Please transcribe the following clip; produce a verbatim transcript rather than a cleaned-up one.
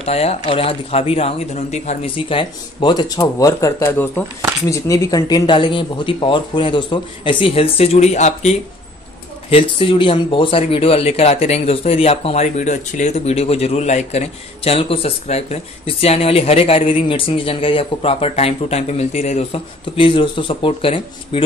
बताया और यहाँ दिखा भी रहा हूँ, ये धन्वंतरी फार्मेसी का है, बहुत अच्छा वर्क करता है दोस्तों। इसमें जितने भी कंटेंट डाले गए हैं बहुत ही पावरफुल हैं दोस्तों। ऐसी हेल्थ से जुड़ी आपकी हेल्थ से जुड़ी हम बहुत सारी वीडियो लेकर आते रहेंगे दोस्तों। यदि आपको हमारी वीडियो अच्छी लगे तो वीडियो को जरूर लाइक करें, चैनल को सब्सक्राइब करें, जिससे आने वाली हर एक आयुर्वेदिक मेडिसिन की जानकारी आपको proper time to time पे मिलती रहे दोस्तों। तो प्लीज़ दोस्तों सपोर्ट करें वीडियो।